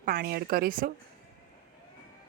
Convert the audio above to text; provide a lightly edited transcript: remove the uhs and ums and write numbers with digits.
પાણી એડ કરીશું.